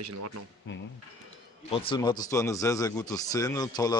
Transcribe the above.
Nicht in Ordnung. Trotzdem hattest du eine sehr, sehr gute Szene, toller.